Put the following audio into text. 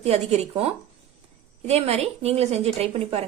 அதிகரிக்கும். இதே மாதிரி நீங்களும் செஞ்சு ட்ரை பண்ணி பாருங்க.